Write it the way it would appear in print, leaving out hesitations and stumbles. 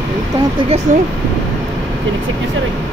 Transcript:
Ito ang tigas, no? Siniksik niya, sir, eh.